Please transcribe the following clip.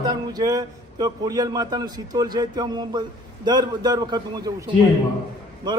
માતાનું છે, તો ખોડિયાર માતાનું શીતોલ છે, ત્યાં હું દર દર વખત હું જઉં છું. બરોબર.